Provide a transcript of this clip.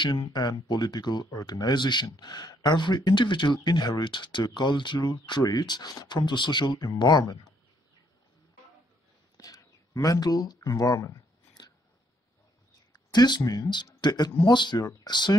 And political organization. Every individual inherits the cultural traits from the social environment. Mental environment. This means the atmosphere.